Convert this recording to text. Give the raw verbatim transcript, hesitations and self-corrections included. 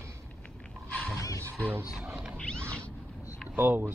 Some of these fields. Oh, it was.